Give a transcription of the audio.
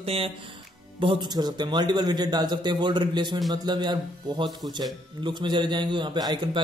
हैं, बहुत कुछ कर सकते हैं, मल्टीपल विजेट डाल सकते हैं, फोल्डर रिप्लेसमेंट, मतलब यार बहुत कुछ है। लुक्स में चले जाएंगे तो यहाँ पे आइकन पैक।